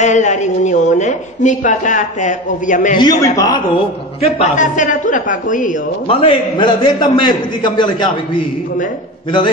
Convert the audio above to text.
Bella riunione, mi pagate ovviamente. Io vi pago? Che pago? Ma la serratura pago io? Ma lei me l'ha detto a me di cambiare le chiavi qui? Com'è? Me l'ha detto.